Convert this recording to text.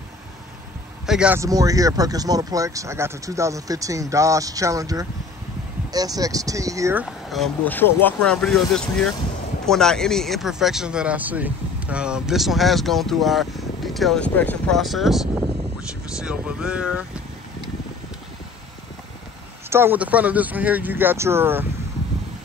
Hey guys, Demori here at Perkins Motorplex. I got the 2015 Dodge Challenger SXT here. Do a short walk around video of this one here, point out any imperfections that I see. This one has gone through our detailed inspection process, which you can see over there. Starting with the front of this one here, you got your